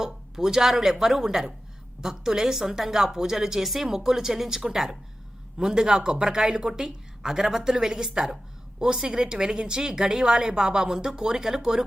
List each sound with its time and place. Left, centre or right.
0.0 s a woman's voice: centre